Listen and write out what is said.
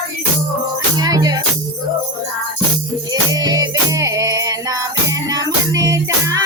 એ બેન બેન મને.